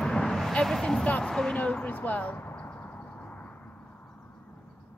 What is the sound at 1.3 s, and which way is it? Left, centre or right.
Speech, centre.